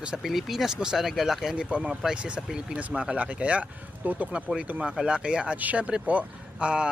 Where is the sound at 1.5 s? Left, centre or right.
Centre.